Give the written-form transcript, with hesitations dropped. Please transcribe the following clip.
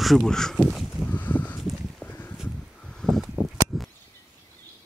Больше.